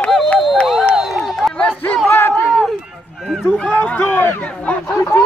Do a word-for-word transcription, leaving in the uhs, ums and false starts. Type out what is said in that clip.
Let's keep blocking. We too close to it. We too